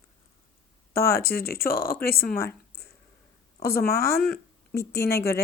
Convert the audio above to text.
Daha çizecek çok resim var. O zaman bittiğine göre.